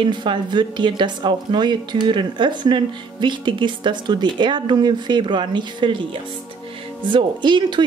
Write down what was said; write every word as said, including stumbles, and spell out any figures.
Fall wird dir das auch neue Türen öffnen. Wichtig ist, dass du die Erdung im Februar nicht verlierst. So, intuitiv.